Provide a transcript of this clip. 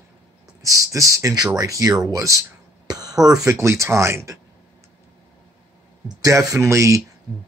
This intro right here was perfectly timed. Definitely,